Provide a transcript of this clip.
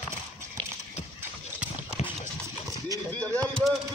Intérieur bleu.